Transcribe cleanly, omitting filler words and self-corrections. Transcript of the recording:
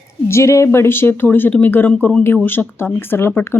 जिरे, बडीशेप थोडीशी तुम्ही गरम करून घेऊ शकता. मिक्सरला पटकन.